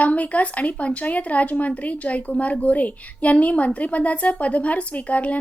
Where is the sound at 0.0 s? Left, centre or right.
Left.